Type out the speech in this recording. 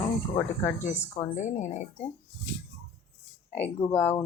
ఇంకొకటి కట్ చేసుకోండి. నేనైతే ఎగ్గు బాగా.